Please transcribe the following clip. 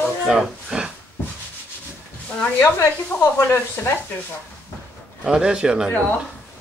Ja. Men han gjør mye for å få løse, vet du. Så. Ja, det skjønner jeg godt.